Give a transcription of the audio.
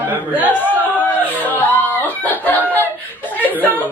That's so hard. Wow. It's so